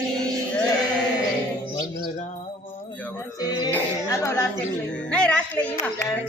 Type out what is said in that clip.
નહીં, રાસ લઈ.